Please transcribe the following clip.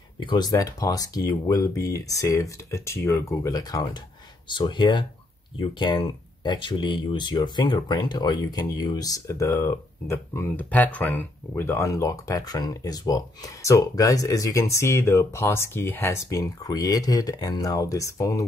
because that passkey will be saved to your Google account. So here you can actually use your fingerprint, or you can use the pattern with the unlock pattern as well. So guys, as you can see, the passkey has been created, and now this phone